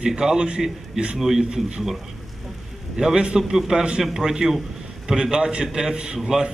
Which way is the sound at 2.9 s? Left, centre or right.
Centre.